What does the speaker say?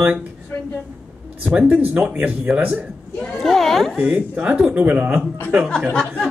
Swindon. Swindon's not near here, is it? Yeah. Okay, I don't know where I am. No, I'm kidding.